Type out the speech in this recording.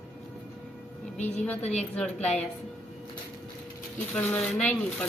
એ બીજી હોત ને એક જોડી લાયા છે, એ પણ મને નાની પડે.